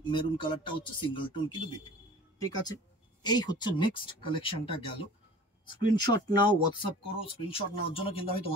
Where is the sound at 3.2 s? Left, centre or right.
Centre.